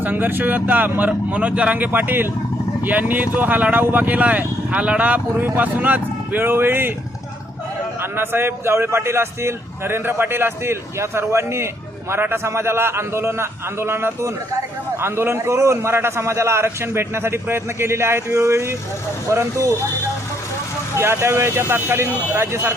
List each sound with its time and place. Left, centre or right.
0.0 s speech: right
8.1 s a man's voice: right
21.0 s a man's voice: right